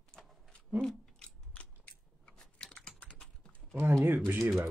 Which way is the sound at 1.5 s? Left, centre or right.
Left.